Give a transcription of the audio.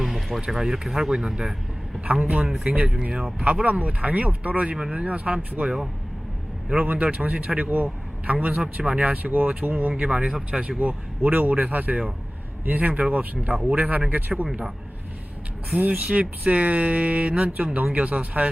먹고 제가 이렇게 살고 있는데 당분 굉장히 중요해요. 밥을 안 먹고 당이 떨어지면은요 사람 죽어요. 여러분들 정신 차리고 당분 섭취 많이 하시고 좋은 공기 많이 섭취하시고 오래오래 사세요. 인생 별거 없습니다. 오래 사는 게 최고입니다. 90세는 좀 넘겨서.